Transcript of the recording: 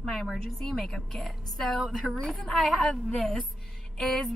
My emergency makeup kit. So the reason I have this is